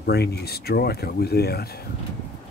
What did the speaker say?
Brand new striker without.